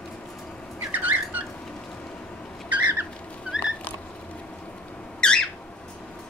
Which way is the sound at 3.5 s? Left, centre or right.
Centre.